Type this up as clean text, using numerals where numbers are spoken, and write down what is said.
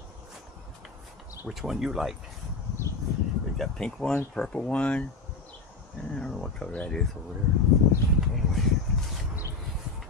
Which one you like? We got pink one, purple one. I don't know what color that is over there. Anyway.